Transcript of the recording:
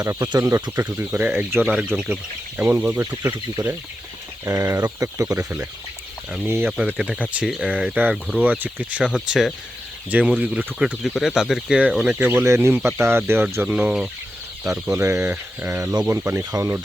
তারা প্রচণ্ড ঠুকরাঠুকরি করে, একজন আরেকজনকে এমনভাবে ঠুকরাঠুকরি করে রক্তাক্ত করে ফেলে। আমি আপনাদেরকে দেখাচ্ছি, এটার ঘরোয়া চিকিৎসা হচ্ছে যে মুরগিগুলো ঠুকরাঠুকরি করে তাদেরকে অনেকে বলে নিম পাতা দেওয়ার জন্য, তারপরে লবণ পানি খাওয়ানোর।